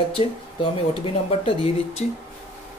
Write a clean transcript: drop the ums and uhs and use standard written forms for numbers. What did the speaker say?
তো আমি ওটিপি নাম্বারটা দিয়ে দিচ্ছি।